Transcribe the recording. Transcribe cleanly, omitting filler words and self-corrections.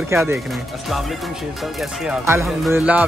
क्या देख रहे हैं? अस्सलाम वालेकुम शेख साहब, कैसे हैं आप? अल्हम्दुलिल्लाह।